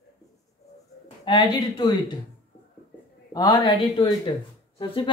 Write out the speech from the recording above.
added to it, are added to it. सबसे।